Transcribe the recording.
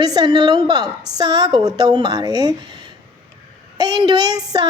ဝစ္စနှစ်လုံးပေါက်ဆားကိုသုံးပါတယ်။အိမ်တွင်းဆာ